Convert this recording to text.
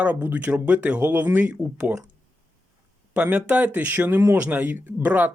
Будуть робити головний упор. Пам'ятайте, що не можна брати.